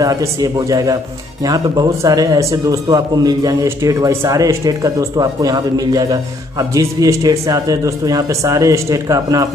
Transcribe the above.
आके सेव हो जाएगा। यहाँ पे बहुत सारे ऐसे दोस्तों आपको मिल जाएंगे स्टेट वाइज, सारे स्टेट का दोस्तों आपको यहाँ पे मिल जाएगा। आप जिस भी स्टेट से आते हैं दोस्तों यहाँ पे सारे स्टेट का अपना।